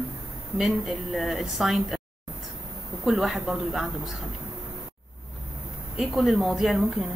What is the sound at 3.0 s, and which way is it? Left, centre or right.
Speech, centre.